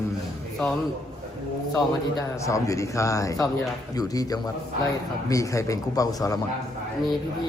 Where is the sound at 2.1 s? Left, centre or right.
Centre.